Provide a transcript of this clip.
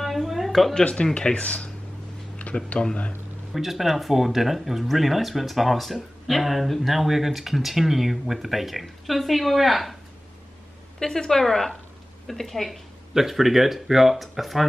Got just in case clipped on there. We've just been out for dinner. It was really nice. We went to the Harvester. Yeah. And now we're going to continue with the baking. Do you want to see where we're at? This is where we're at with the cake. Looks pretty good. We got a final